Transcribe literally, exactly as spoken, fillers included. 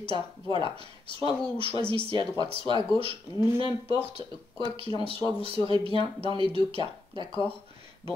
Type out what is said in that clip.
Voilà. Soit vous choisissez à droite, soit à gauche, n'importe, quoi qu'il en soit, vous serez bien dans les deux cas, d'accord? Bon.